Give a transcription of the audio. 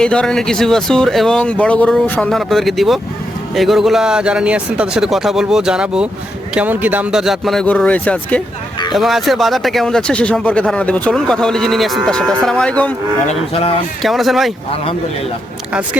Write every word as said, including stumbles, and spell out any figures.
এই ধরনের কিছু বাছুর এবং বড় গরুর সন্ধান আপনাদেরকে দিব। এই গরুগুলা যারা নিয়ে আসছেন তাদের সাথে কথা বলবো, জানাবো কেমন কি দাম দর জাতমানের গরু রয়েছে আজকে এবং আজকের বাজারটা কেমন যাচ্ছে সে সম্পর্কে ধারণা দেবো। চলুন কথা বলি যিনি নিয়ে আসছেন তার সাথে। আসসালামু আলাইকুম। ওয়ালাইকুম সালাম। কেমন আছেন ভাই? আলহামদুলিল্লাহ। আজকে।